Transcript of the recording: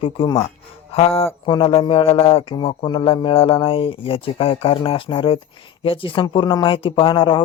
पीक विमा हा कोणाला मिळाला किंवा कोणाला मिळाला नाही, याचे काय कारण असणार आहेत, याची संपूर्ण माहिती पाहणार आहोत.